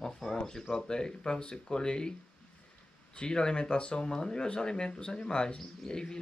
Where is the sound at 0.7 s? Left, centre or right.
Centre.